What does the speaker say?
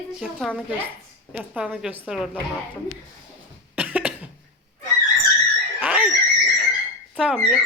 Yatağını göster. Yatağını göster oradan altın. Ay. Tamam.